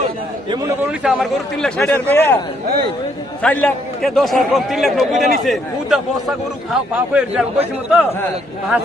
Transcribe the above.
এমন গরু নিছে, আমার গরু 3,60,000 কইয়া 4 লাখ কে 10,000 কম 3,90,000 নিছে। বুদা বস্তা গরু খাও পাও কই কইছি মতো।